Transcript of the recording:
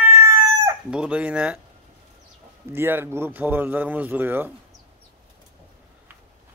Burada yine diğer grup horozlarımız duruyor.